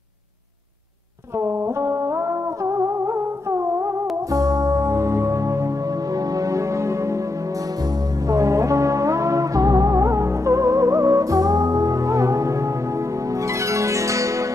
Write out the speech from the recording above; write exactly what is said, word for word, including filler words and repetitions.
(no speech)